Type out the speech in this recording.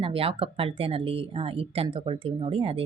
ನಾವು ಯಾವ ಕಪ್ ಅಳತೆನಲ್ಲಿ ಹಿಟ್ಟನ್ನು ತೊಗೊಳ್ತೀವಿ ನೋಡಿ, ಅದೇ.